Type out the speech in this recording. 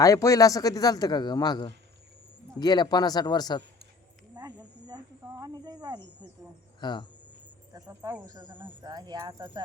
आई, पहिलं असं कधी झालं का ग मागं गेल्या 50-60 वर्षात? माझ्या झालं तेव्हा आम्ही लई बारीक होतो. तसा पाऊसच नव्हता हे आता.